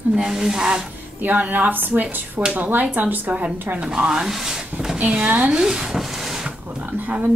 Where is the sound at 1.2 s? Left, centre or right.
Right; by 4.3 s centre.